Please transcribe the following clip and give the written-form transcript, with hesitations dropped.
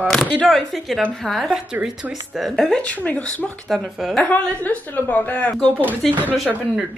I dag fikk jeg den her, Battery Twisted. Jeg vet ikke om jeg har smakt denne før. Jeg har litt lyst til å bare gå på butikken og kjøpe nudler.